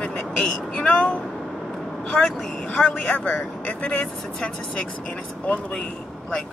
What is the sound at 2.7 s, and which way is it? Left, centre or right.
Speech, left.